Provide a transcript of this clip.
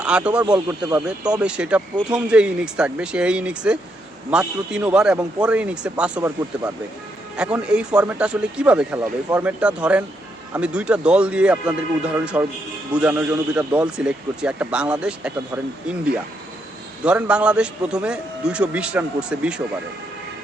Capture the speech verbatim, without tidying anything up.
আট ওভার বল করতে পারবে, তবে সেটা প্রথম যে ইনিংস থাকবে সেই ইনিংসে মাত্র তিন ওভার এবং পরের ইনিংসে পাঁচ ওভার করতে পারবে। এখন এই ফরম্যাটটা আসলে কীভাবে খেলা হবে? এই ফরম্যাটটা ধরেন আমি দুইটা দল দিয়ে আপনাদেরকে উদাহরণস্বরূপ বোঝানোর জন্য দুইটা দল সিলেক্ট করছি, একটা বাংলাদেশ, একটা ধরেন ইন্ডিয়া। ধরেন বাংলাদেশ প্রথমে দুইশো বিশ রান করছে বিশ ওভারে।